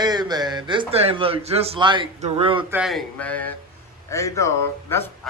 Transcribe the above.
Hey man, this thing look just like the real thing, man. Hey dog, I